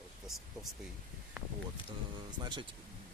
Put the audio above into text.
Товстий. От, значить,